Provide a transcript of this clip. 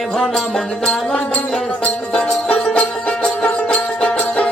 ভোলা মন জ্বালা দিয়েছে।